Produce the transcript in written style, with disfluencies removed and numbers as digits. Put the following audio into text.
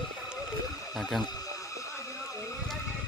Talagang.